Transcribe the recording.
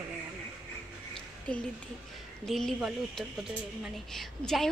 গেল। দিল্লি বলো, উত্তরপ্রদেশ, মানে যাই।